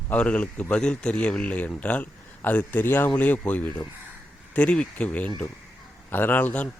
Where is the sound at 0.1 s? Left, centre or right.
Centre.